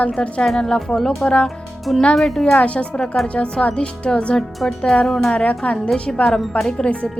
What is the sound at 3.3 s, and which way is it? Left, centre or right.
Speech, left.